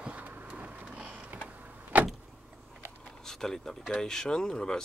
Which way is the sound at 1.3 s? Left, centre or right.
Right.